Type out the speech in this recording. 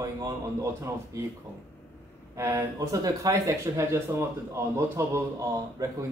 Going on the autonomous vehicle. And also the KAIST actually has some of the notable